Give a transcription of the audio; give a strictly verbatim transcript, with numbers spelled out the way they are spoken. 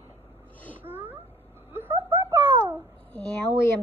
Eo em.